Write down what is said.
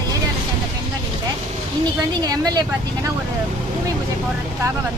ஏரியாவில் சேர்ந்த பெண்கள் இல்லை. இன்னைக்கு வந்து இங்கே எம்எல்ஏ பார்த்தீங்கன்னா ஒரு பூமி பூஜை போடுறதுக்காக.